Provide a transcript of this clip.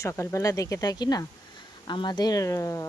সকালবেলা দেখে থাকি না, আমাদের।